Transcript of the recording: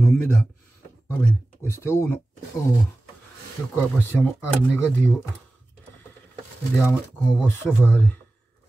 Non mi dà. Va bene, questo è uno. Oh, e qua passiamo al negativo. Vediamo come posso fare.